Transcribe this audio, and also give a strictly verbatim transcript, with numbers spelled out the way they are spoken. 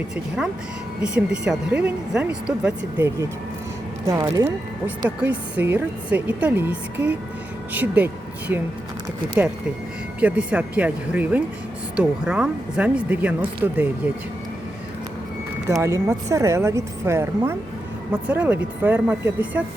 тридцять грам, вісімдесят гривень замість сто двадцять дев'ять. Далі ось такий сир, це італійський чідетті, такий тертий, п'ятдесят п'ять гривень, сто грам замість дев'яносто дев'ять. Далі моцарела від Ферма. Моцарела від Ферма п'ятдесят.